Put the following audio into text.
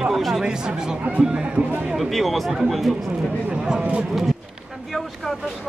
Но пиво у вас алкогольное есть? Там девушка отошла.